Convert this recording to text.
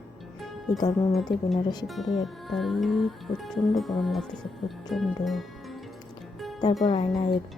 এই গরমের মধ্যে বেনারসি পরে একবারই প্রচণ্ড গরম লাগতেছে, প্রচণ্ড। তারপর আয়নায় একটু।